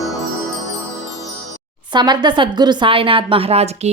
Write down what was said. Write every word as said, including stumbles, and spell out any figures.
సమర్థ సద్గురు సాయినాథ్ మహారాజ్కి.